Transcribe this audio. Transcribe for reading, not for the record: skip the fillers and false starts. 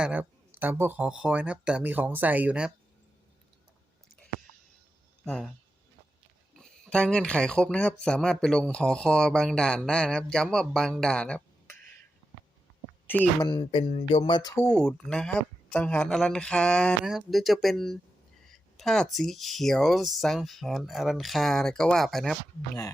นะครับ ตามพวกหอคอยนะครับ แต่มีของใส่อยู่นะครับ ถ้าเงื่อนไขครบนะครับ สามารถไปลงหอคอยบางด่านได้นะครับ ย้ำว่าบางด่านนะครับ ที่มันเป็นยมทูตนะครับ สังหารอรัญคานะครับ หรือจะเป็น ธาตุสีเขียวสังหารอรัญคาอะไรก็ว่าไปนะครับ